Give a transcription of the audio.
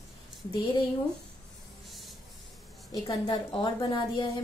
दे रही हूँ। एक अंदर और बना दिया है।